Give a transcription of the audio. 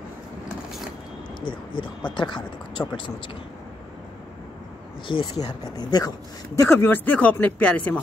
ये देखो, ये देखो पत्थर खा रहा है, देखो चॉकलेट समझ के। ये इसकी हरकतें देखो, देखो व्यूअर्स, देखो अपने प्यारे से।